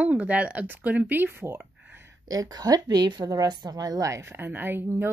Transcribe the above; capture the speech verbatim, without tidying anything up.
That it's gonna be for. It could be for the rest of my life, and I know.